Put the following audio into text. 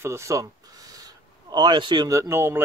For the sun. I assume that normally.